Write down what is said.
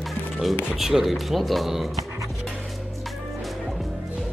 아, 여기 거치가 되게 편하다.